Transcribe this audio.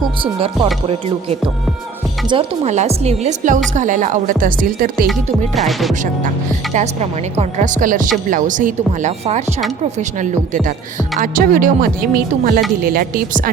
खूप सुंदर corporate look येतो. जर तुम्हाला स्लीवलेस ब्लाऊज घालायला आवडत असतील तर तेही तुम्ही ट्राय करू शकता. त्याचप्रमाणे कॉन्ट्रास्ट कलरचे ब्लाऊजही तुम्हाला फार छान प्रोफेशनल लुक देतात. आजच्या व्हिडिओमध्ये मी तुम्हाला दिलेल्या टिप्स.